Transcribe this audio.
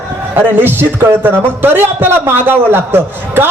अरे निश्चित कळतं ना, मग तरी आपल्याला मागावं लागतं का?